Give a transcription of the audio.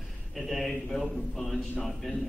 And the Ag Development Fund's not been there.